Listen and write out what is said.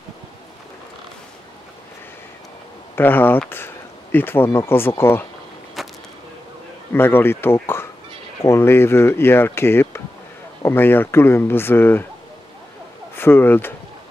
Tehát itt vannak azok a megalitokon lévő jelkép, amellyel különböző föld